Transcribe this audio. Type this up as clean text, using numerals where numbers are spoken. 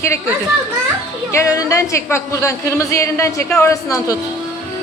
Çekerek götür. Gel önünden çek bak buradan. Kırmızı yerinden çek ha, orasından tut.